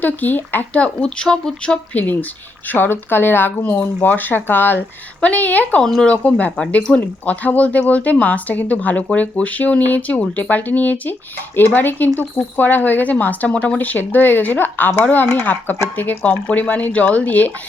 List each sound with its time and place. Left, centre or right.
0.0 s speech: left
5.8 s speech: centre